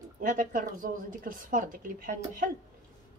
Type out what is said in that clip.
هذاك الرزوز ديك الصفر ديك اللي بحال النحل.